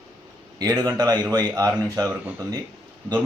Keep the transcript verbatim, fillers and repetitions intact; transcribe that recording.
ఏడు గంటల ఇరవై ఆరు నిమిషాల వరకు ఉంటుంది. దుర్ము.